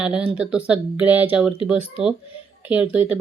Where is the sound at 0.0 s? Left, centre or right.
Centre.